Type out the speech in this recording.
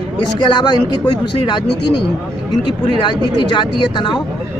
इसके अलावा इनकी कोई दूसरी राजनीति नहीं है। इनकी पूरी राजनीति जातीय तनाव।